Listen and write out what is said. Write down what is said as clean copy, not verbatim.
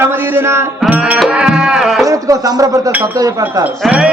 తీరినా సంబరపడతారు, సంతోషపడతారు.